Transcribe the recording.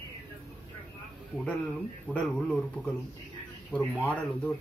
உடலும் உடல் உள் உறுப்புகளும் ஒரு மாடல் வந்து.